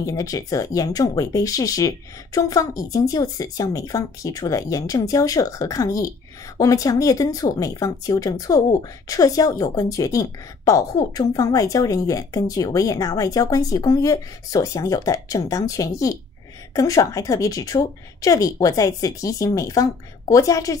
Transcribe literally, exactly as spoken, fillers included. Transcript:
员的指责严重违背事实，中方已经就此向美方提出了严正交涉和抗议。我们强烈敦促美方纠正错误，撤销有关决定，保护中方外交人员根据维也纳外交关系公约所享有的正当权益。耿爽还特别指出，这里我再次提醒美方，国家之。